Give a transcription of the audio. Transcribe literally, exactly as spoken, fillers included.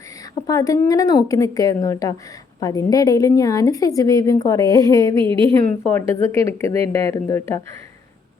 അപ്പോൾ അതിങ്ങനെ നോക്കി നിൽക്കുമായിരുന്നു കേട്ടോ. അപ്പോൾ അതിന്റെ ഇടയിൽ ഞാനും ഫെജു ബേബിയും കുറേ വീഡിയോയും ഫോട്ടോസൊക്കെ എടുക്കുന്നുണ്ടായിരുന്നു കേട്ടോ.